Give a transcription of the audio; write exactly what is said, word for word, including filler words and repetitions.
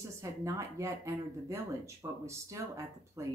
Jesus had not yet entered the village, but was still at the place.